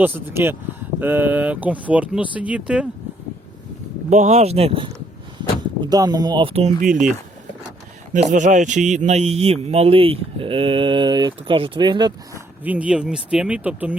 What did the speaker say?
Досить таки комфортно сидіти. Багажник в даному автомобілі, незважаючи на її малий, як то кажуть, вигляд, він є вмістимий, тобто.